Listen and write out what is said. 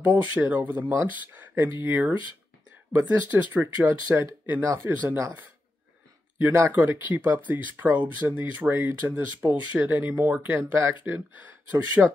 Bullshit over the months and years, but this district judge said enough is enough. You're not going to keep up these probes and these raids and this bullshit anymore, Ken Paxton. So shut